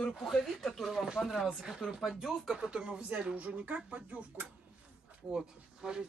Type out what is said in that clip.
Пуховик, который вам понравился, который поддевка, потом его взяли уже не как поддевку. Вот, смотрите.